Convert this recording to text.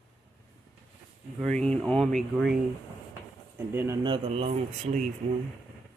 Green, army green, and then another long sleeve one.